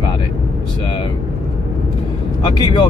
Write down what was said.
Had it. So I'll keep you